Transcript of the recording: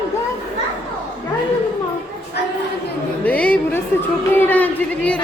Gel. Gel yanıma. Ve burası çok eğlenceli bir yer.